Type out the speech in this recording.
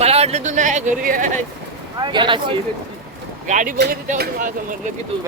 मला वाटलं तू नाही घरी आहेस, गेलाशी. गाडी बघितली तेव्हा तुम्हाला समजलं की तू.